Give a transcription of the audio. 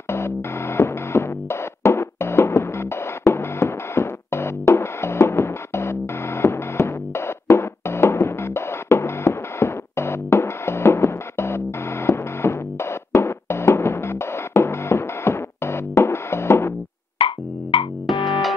(no speech)